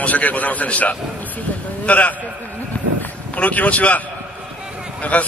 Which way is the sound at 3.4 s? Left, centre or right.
Left.